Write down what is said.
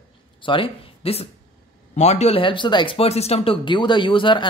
Sorry, this module helps the expert system to give the user an